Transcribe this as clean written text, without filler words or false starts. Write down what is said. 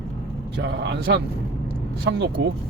자, 안산 상록구.